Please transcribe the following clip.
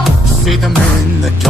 See them in the